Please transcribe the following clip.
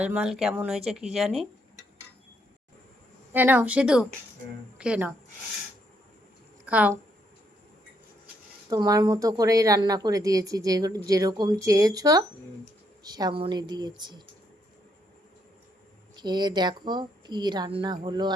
মাল কেমন হয়েছে কি জানি। এ নাও সিধু, খেয়ে নাও, খাও। তোমার মতো করেই রান্না করে দিয়েছি, যেরকম চেয়েছো সেমনই দিয়েছি। খেয়ে দেখো কি রান্না হলো।